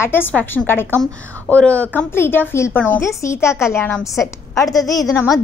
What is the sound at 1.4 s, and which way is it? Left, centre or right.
Speech, centre.